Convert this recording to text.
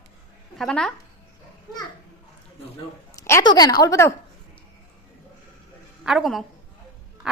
খাবা না? এত কেন? অল্প দাও, আরো কমাও।